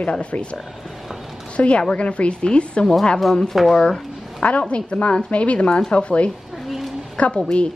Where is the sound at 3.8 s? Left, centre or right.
Left.